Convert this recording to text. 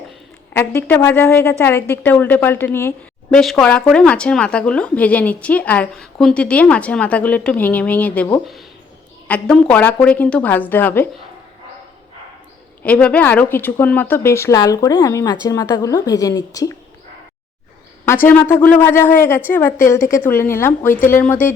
একদিকটা ভাজা হয়ে গেছে, আরেক দিকটা উল্টে পাল্টে নিয়ে বেশ কড়া করে মাছের মাথাগুলো ভেজে নিচ্ছি। আর খুন্তি দিয়ে মাছের মাথাগুলো একটু ভেঙে ভেঙে দেব। একদম কড়া করে কিন্তু ভাজতে হবে। এইভাবে আরও কিছুক্ষণ মতো বেশ লাল করে আমি মাছের মাথাগুলো ভেজে নিচ্ছি। মাছের মাথাগুলো ভাজা হয়ে গেছে, এবার তেল থেকে তুলে নিলাম। ওই তেলের মধ্যেই।